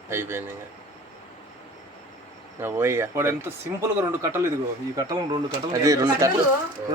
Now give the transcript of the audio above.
అయిపోయింది. ఇంకా పోయి. వాడు ఎంత సింపుల్ గా రెండు కట్టలు, ఇదిగో ఈ కట్టలు రెండు కట్టలు. అది రెండు కట్టలు.